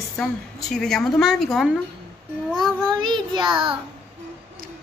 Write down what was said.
Ci vediamo domani con nuovo video.